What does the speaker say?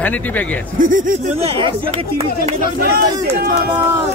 Vanity ব্যাগে আছে। একযোগে 30 জন।